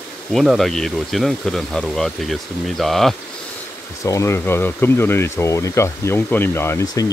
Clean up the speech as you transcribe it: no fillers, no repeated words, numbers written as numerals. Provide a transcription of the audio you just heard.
원활하게 이루어지는 그런 하루가 되겠습니다. 그래서 오늘 금전운이 좋으니까 용돈이 많이 생기.